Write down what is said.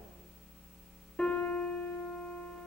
(no speech)